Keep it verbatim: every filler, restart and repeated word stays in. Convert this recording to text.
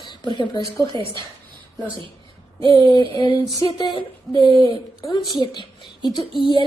Por ejemplo, escoge esta, no sé, eh, el siete de un siete y, tú, y el